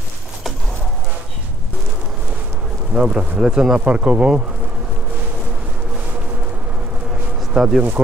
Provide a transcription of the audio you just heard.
Dobra, lecę na Parkową. Stadion.